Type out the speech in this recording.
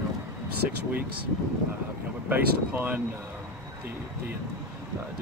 6 weeks. But based upon the